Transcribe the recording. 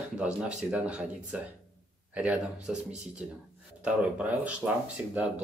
Должна всегда находиться рядом со смесителем. Второе правило. Шланг всегда